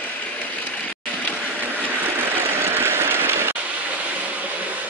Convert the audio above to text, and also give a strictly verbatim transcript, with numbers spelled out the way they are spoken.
(no speech)